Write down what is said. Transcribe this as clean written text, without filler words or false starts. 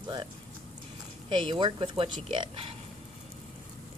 But hey, you work with what you get.